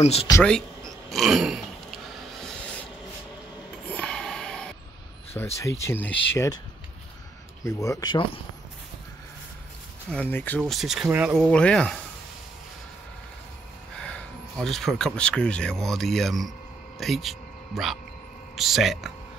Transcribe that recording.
Runs a tree. So it's heating this shed, my workshop, and the exhaust is coming out the wall here. I'll just put a couple of screws here while the heat wrap set.